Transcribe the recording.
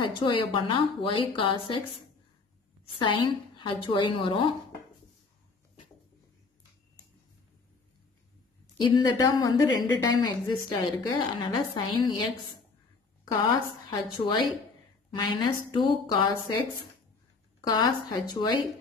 HY பண்ணால் y cos x sin HYன்னு வரும். இந்த டேர்ம் வந்து ரெண்டு டைம் எக்ஸிஸ்ட் ஆயிருக்கு. அதனால sin x cos hy minus 2 cos x cos hy.